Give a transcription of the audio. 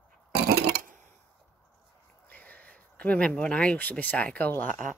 I can remember when I used to be psycho like that.